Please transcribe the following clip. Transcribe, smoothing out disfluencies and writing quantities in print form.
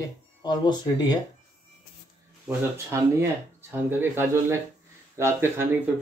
Almost ready है, बस अब छाननी है। छान करके काजोल ने रात के खाने की।